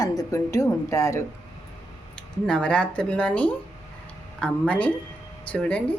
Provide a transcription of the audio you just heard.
అందుకుంటూ ఉంటారు. నవరాత్రుల్లోని అమ్మని చూడండి.